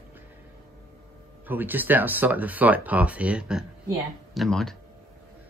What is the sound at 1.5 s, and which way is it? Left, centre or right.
A woman's voice, centre.